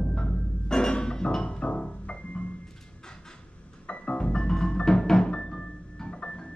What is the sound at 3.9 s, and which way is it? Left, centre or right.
Music, left.